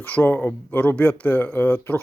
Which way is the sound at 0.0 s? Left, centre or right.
Left.